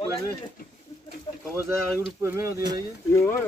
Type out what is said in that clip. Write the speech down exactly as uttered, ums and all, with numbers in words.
To'g'ri oyog'iga urib qo'ymang, Yodiyor aka. Yo'q.